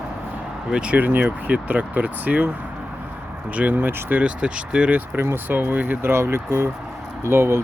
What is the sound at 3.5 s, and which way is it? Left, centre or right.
Speech, right.